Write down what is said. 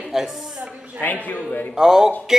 Yes. Thank you very much. Okay.